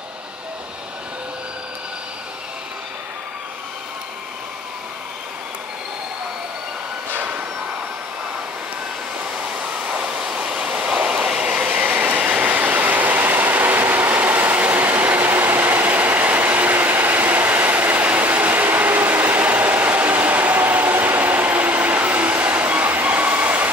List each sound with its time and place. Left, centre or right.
7.1 s train: right
9.4 s waterfall: right
12.2 s train: right